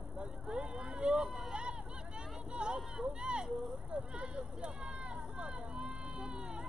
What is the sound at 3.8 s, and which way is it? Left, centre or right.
Vehicle, right.